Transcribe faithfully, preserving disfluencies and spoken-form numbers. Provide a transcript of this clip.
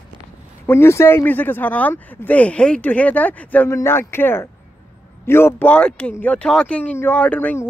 When you say music is haram, they hate to hear that. They will not care. You're barking, you're talking, and you're uttering.